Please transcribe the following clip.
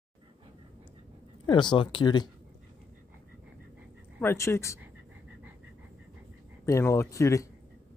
Here's a little cutie. Right, Cheeks? Being a little cutie.